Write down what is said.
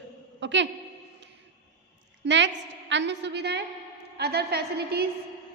Okay, next अन्य सुविधाएं, other facilities.